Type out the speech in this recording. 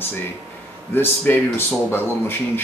This baby was sold by Little Machine.